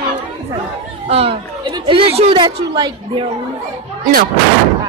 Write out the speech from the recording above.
Is it true that you like Daryl? No.